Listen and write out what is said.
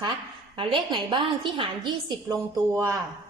เลขไหนบ้างที่หาร 20 ลงตัว